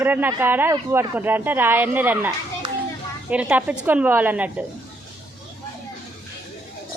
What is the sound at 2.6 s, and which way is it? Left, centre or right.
Hands, centre.